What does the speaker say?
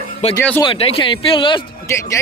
But guess what? They can't feel us.